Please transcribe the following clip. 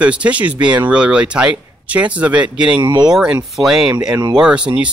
Those tissues being really, really tight, chances of it getting more inflamed and worse and you